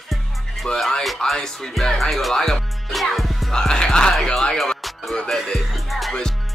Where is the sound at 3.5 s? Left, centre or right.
Centre.